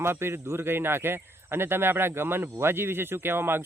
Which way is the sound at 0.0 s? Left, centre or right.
Right.